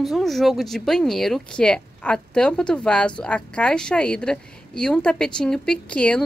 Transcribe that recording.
Um jogo de banheiro, que é a tampa do vaso, a caixa hidra e um tapetinho pequeno.